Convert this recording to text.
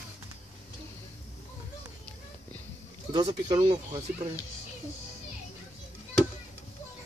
Te vas a picar un ojo así para allá.